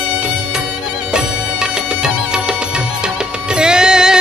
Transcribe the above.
એ.